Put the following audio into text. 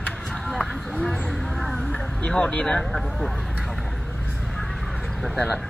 ยี่ห้อดีนะคาตุกุ แต่ละ